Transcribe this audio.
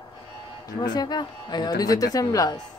Masih kah? Ayo, ada jatuh 19.